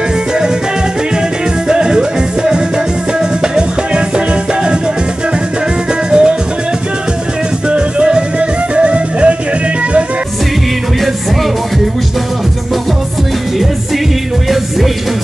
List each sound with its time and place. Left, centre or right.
1.7 s music: centre
6.0 s music: right
7.7 s music: right